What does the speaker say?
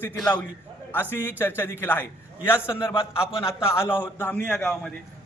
स्थिती लावली अशी ही चर्चा देखील आहे. या संदर्भात आपण आता आलो आहोत धामणी या गावामध्ये.